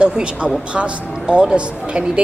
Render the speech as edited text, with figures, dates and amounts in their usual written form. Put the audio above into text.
Which I will pass all the candidates.